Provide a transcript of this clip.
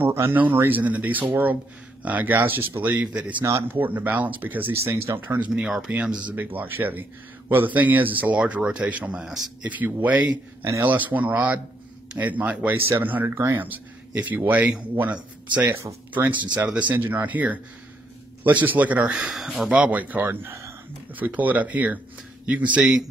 Unknown reason in the diesel world, guys just believe that it's not important to balance because these things don't turn as many RPMs as a big block Chevy. Well, the thing is, it's a larger rotational mass. If you weigh an LS1 rod, it might weigh 700 grams. If you weigh one of, say, for instance, out of this engine right here, let's just look at our bob weight card. If we pull it up here, you can see